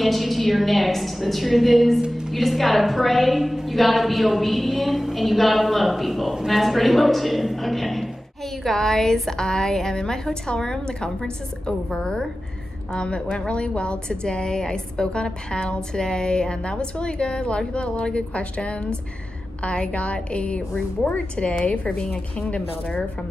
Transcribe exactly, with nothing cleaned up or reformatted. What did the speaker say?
Get you to your next. The truth is, you just gotta pray, you gotta be obedient, and you gotta love people. And that's pretty much it. Okay. Hey you guys, I am in my hotel room. The conference is over. Um, it went really well today. I spoke on a panel today and that was really good. A lot of people had a lot of good questions. I got a reward today for being a kingdom builder from